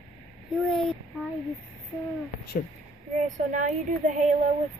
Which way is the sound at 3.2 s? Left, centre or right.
Right.